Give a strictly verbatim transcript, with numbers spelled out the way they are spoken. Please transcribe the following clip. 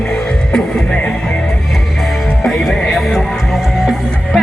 จุกแบบ ไปแบบนุ่ม